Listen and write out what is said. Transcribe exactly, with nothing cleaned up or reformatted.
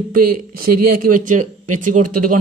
ശരിയാക്കി വെച്ച് വെച്ച് കൊടുത്തത്.